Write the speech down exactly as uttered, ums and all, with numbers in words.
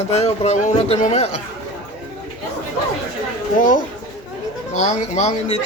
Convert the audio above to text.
Tayo, para una tayo mamaya. Oo. Mahangin, mahangin dito.